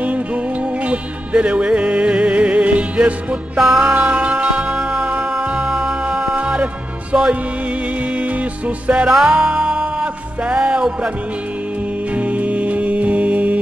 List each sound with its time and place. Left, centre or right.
0.8 s music: right
3.5 s music: centre
3.8 s music: right
8.6 s music: right
9.0 s music: centre
12.2 s music: right